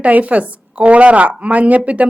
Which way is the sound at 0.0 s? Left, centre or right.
Right.